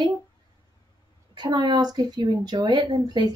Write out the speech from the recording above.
Can I ask if you enjoy it, then please